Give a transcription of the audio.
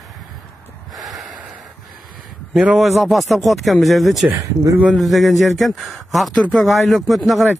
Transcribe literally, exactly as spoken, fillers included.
Мировой запас деп коет экен бул жердичи. Бүргөндү деген жер экен. Ак Түрпөк айыл өкмөтүнө карайт.